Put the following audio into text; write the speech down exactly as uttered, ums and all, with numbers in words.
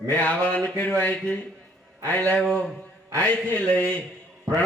મેં આવાહન કર્યું, અહીંથી અહીં લાવ્યો, અહીંથી લઈ.